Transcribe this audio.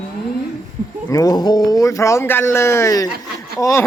โอ้โห พร้อมกันเลย โอ้